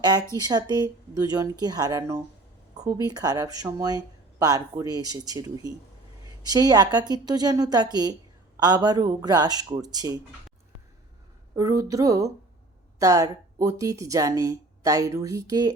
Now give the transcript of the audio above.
একই সাথে দুজনকে হারানো খুবই খারাপ সময় পার করে এসেছে রুহি। সেই একাকিত্ব যেন তাকে আবারও গ্রাস করছে। রুদ্র তার অতীত জানে, তাই রুহিকে।